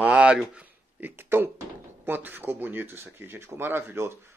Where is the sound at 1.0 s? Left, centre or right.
Right.